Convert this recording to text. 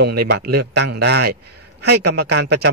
ลงในบัตรเลือกตั้งได้ ให้กรรมการประจำ